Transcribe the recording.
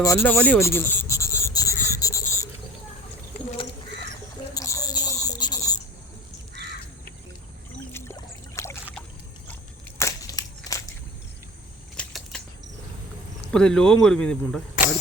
നല്ല വലിയ വലിക്കുന്നു. ഇപ്പോൾ ലോങ് ഒരു മീൻ നിൽപ്പുണ്ട്.